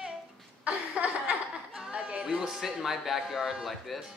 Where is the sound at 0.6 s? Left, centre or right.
Right.